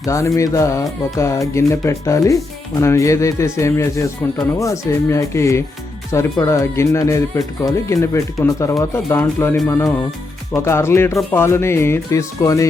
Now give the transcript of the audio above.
దాని మీద ఒక గిన్నె పెట్టాలి. మనం ఏదైతే సేమియా చేసుకుంటామో ఆ సేమియాకి సరిపడా గిన్నె అనేది పెట్టుకోవాలి. గిన్నె పెట్టుకున్న తర్వాత దాంట్లోని మనం ఒక అర లీటర్ పాలుని తీసుకొని.